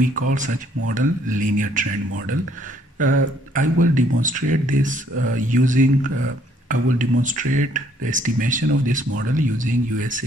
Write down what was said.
We call such model linear trend model. I will demonstrate this I will demonstrate the estimation of this model using USA.